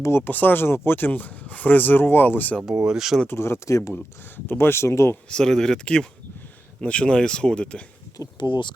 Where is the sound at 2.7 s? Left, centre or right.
Centre.